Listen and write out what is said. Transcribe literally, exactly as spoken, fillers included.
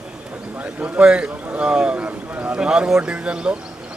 ముప్పై ఆ, నాలుగో డివిజన్లో.